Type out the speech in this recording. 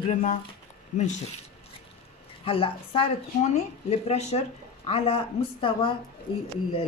منشد. هلا صارت هون ال pressure على مستوى.